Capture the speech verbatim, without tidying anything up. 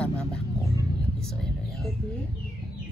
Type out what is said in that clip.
Sama mbahku besok ya, Nduk, ya. Jadi.